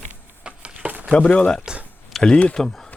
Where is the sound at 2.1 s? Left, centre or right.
Centre.